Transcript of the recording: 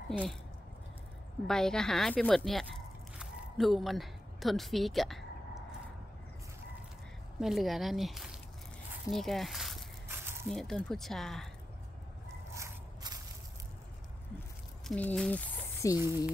นี่ ใบก็หายไปหมดเนี่ย ดูมันต้นฟีกอะ ไม่เหลือแล้วนี่ นี่ก็ เนี่ยต้นพุทรา มีสี